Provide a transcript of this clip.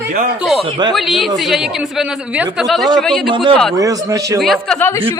Я Хто? себе не називав. Поліція, яким себе називає. Ви сказали, що ви є Депутатом мене депутат. визначила Ви сказали, що